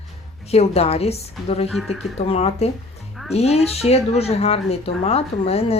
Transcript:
Хілдаріс, дорогі такі томати. І ще дуже гарний томат у мене.